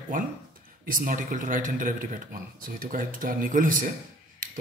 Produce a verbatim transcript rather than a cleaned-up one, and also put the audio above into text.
One is not equal to right hand derivative at one. So সেইটো দুটা unequal হৈছে।